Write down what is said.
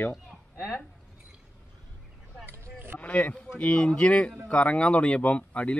നമ്മൾ ഈ എഞ്ചിന് കറങ്ങാൻ തുടങ്ങിയപ്പം അടിയിൽ